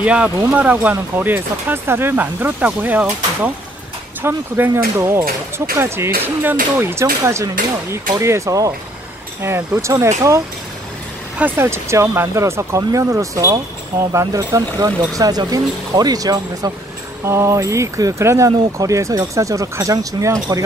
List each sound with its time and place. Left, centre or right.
0.0 s speech: centre; by 10.4 s right
11.5 s speech: right
17.2 s speech: right